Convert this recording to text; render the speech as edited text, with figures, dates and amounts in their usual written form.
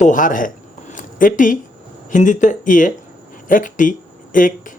তোহার হ্যায়। এটি হিন্দিতে ইয়ে, একটি, এক।